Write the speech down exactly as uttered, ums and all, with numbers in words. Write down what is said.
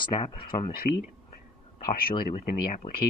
Snap from the feed, postulate it within the application.